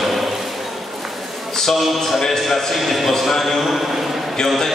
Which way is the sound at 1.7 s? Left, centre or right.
Centre.